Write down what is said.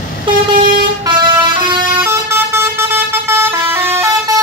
(no speech)